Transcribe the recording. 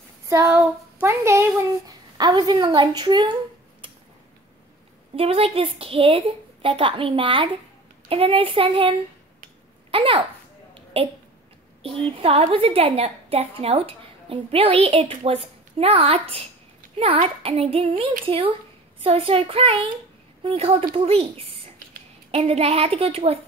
So one day when I was in the lunchroom, there was like this kid that got me mad, and then I sent him a note. He thought it was a death note, when really it was not, and I didn't mean to, so I started crying when he called the police. And then I had to go to a